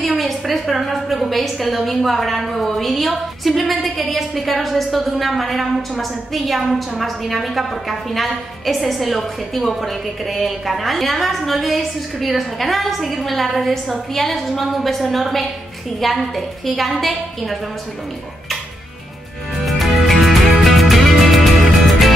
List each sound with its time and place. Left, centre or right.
0.2 s a woman's voice: centre
19.6 s music: centre